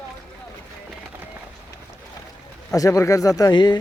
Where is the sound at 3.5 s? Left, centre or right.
Left.